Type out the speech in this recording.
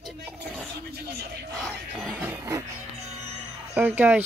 Alright guys.